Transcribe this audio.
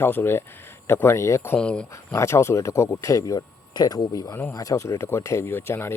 ဆိုတဲ့တကွက်ရယ်ခွန်56ဆိုတဲ့တကွက်ကိုထည့်ပြီးတော့ထည့်ထိုးပေးပါနော်56ဆိုတဲ့တကွက်ထည့်ပြီးတော့ကျန်တာတွေ။